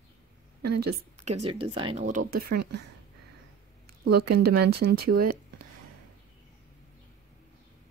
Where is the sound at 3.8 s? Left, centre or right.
Right.